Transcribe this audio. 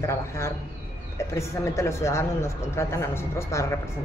Trabajar, precisamente los ciudadanos nos contratan a nosotros para representar.